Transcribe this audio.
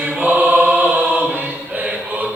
Молить, не.